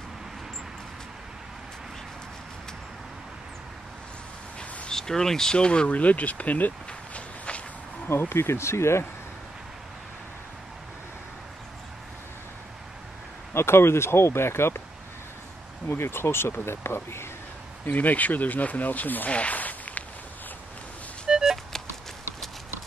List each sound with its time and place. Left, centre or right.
4.6 s a sound: centre
5.9 s speech: left
6.9 s a sound: left
8.1 s speech: left
13.5 s speech: left
15.9 s speech: left
17.8 s speech: left
19.3 s a sound: left
21.3 s music: centre